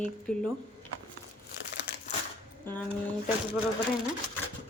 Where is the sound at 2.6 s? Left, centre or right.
Centre.